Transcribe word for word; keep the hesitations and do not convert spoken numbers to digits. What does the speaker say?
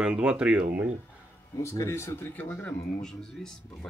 Эн два три эл. Мы... Ну, скорее всего, три килограмма мы можем взвесить.